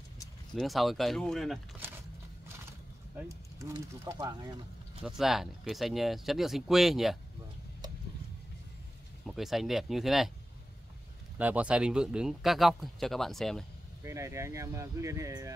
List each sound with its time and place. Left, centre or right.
0.6 s speech: centre
3.3 s speech: centre
5.0 s speech: centre
9.2 s speech: centre
11.3 s speech: centre
14.0 s speech: centre